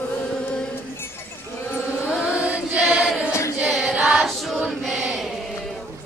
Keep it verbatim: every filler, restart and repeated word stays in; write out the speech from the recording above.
Înger, îngerașul meu.